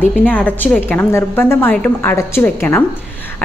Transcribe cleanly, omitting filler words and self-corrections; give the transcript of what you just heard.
പിന്നെ അടച്ചു വെക്കണം, നിർബന്ധമായിട്ടും അടച്ചു വെക്കണം.